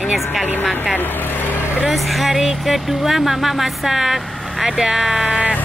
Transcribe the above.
Hanya sekali makan. Terus hari kedua mama masak ada.